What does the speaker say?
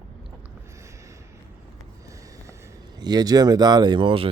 Jedziemy dalej, może.